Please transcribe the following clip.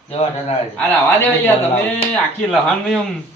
જવા ઠકાણે છે. અરે આવા દે યાર, તમે આખી લહાણ આમ.